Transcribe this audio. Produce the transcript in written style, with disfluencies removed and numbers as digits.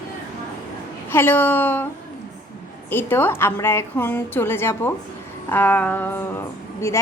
Hello, এই তো আমরা এখন চলে যাব, বিদায়।